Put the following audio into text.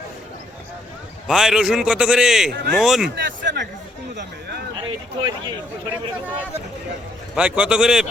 ভাই রসুন কত করে মন? ভাই কত করে?